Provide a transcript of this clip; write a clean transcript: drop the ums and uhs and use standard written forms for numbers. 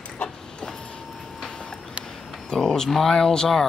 Those miles are